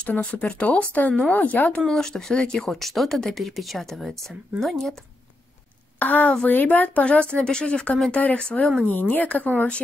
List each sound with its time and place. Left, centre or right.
0.0 s speech: left
1.9 s speech: centre
5.9 s a woman's voice: left
8.9 s speech: left